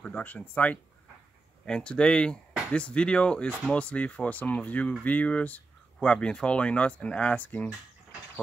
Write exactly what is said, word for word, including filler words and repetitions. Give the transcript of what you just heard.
Production site. And today, this video is mostly for some of you viewers who have been following us and asking for